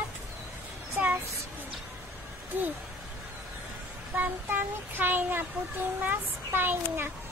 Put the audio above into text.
চাষ কি? পান্তা আমি খাই না, পুঁটি মাছ পাই না।